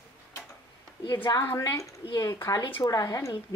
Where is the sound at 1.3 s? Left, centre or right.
Left.